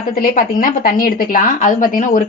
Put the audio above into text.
பாத்திரத்திலே பார்த்தீங்கன்னா இப்போ தண்ணி எடுத்துக்கலாம். அதுவும் பார்த்தீங்கன்னா ஒரு